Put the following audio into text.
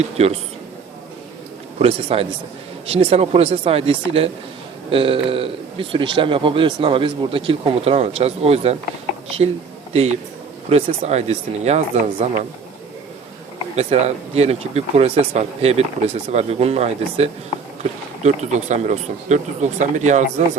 Diyoruz. Proses ID'si. Şimdi sen o proses ID'si ile bir sürü işlem yapabilirsin ama biz burada kill komutunu anlatacağız. O yüzden kill deyip proses ID'sini yazdığın zaman, mesela diyelim ki bir proses var. P1 prosesi var ve bunun ID'si 491 olsun. 491 yazdığın zaman.